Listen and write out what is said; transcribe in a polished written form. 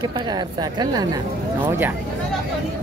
Que pagar, sacan lana. No, ya.